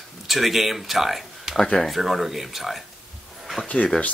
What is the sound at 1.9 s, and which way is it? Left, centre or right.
Speech, centre.